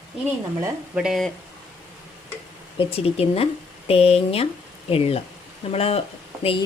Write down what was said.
ഇനി നമ്മൾ ഇവിടെ വെച്ചിരിക്കുന്ന തേങ്ങ, എള്ള് നമ്മൾ നെയ്യ്.